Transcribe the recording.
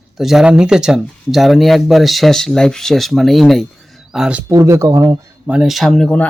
তো যারা নিতে চান, যারা নিয়ে একবারে শেষ, লাইফ শেষ, মানে এই নাই, আর পূর্বে কখনো মানে সামনে কোনো।